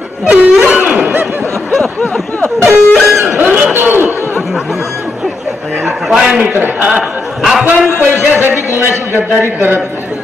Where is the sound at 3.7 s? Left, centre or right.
Right.